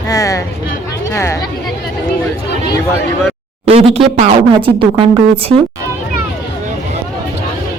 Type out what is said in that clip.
হ্যাঁ হ্যাঁ। এদিকে পাও ভাজির দোকান রয়েছে।